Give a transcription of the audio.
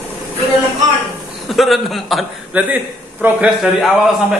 Turun 6 on. Turun 6 on. Berarti progres dari awal sampai